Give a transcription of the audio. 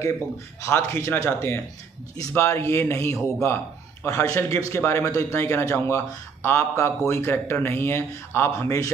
के हाथ खींचना चाहते हैं। इस बार ये नहीं होगा। और हर्षल गिब्स के बारे में तो इतना ही कहना चाहूँगा, आपका कोई करेक्टर नहीं है, आप हमेशा।